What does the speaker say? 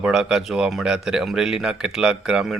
ભડાકા જોવા મળ્યા. ત્યારે અમરેલીના કેટલાક ગ્રામીણ.